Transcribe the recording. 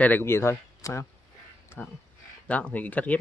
Cây này cũng vậy thôi. Đó, thì cách ghép.